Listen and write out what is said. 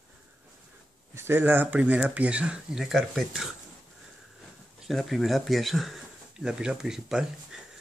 Esta es la primera pieza, tiene carpeta. Esta es la primera pieza, la pieza principal.